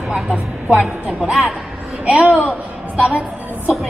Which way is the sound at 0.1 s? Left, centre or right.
Right.